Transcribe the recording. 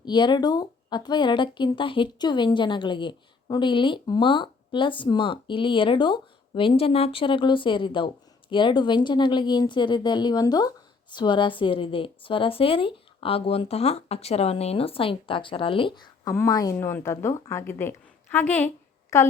ಎರಡು ಅಥವಾ ಎರಡಕ್ಕಿಂತ ಹೆಚ್ಚು ವ್ಯಂಜನಗಳಿಗೆ, ನೋಡಿ ಇಲ್ಲಿ ಮ ಪ್ಲಸ್ ಮ, ಇಲ್ಲಿ ಎರಡು ವ್ಯಂಜನಾಕ್ಷರಗಳು ಸೇರಿದ್ದವು. ಎರಡು ವ್ಯಂಜನಗಳಿಗೆ ಏನು ಸೇರಿದೆ? ಅಲ್ಲಿ ಒಂದು ಸ್ವರ ಸೇರಿದೆ. ಸ್ವರ ಸೇರಿ ಆಗುವಂತಹ ಅಕ್ಷರವನ್ನೇನು ಸಂಯುಕ್ತಾಕ್ಷರ ಅಲ್ಲಿ ಅಮ್ಮ ಎನ್ನುವಂಥದ್ದು ಆಗಿದೆ. ಹಾಗೆ.